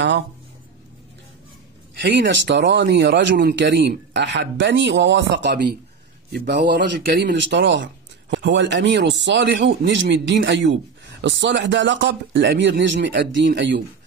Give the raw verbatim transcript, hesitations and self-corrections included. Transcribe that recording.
اهو، حين اشتراني رجل كريم أحبني ووثق بي، يبقى هو رجل كريم اللي اشتراها. هو الأمير الصالح نجم الدين أيوب. الصالح ده لقب الأمير نجم الدين أيوب.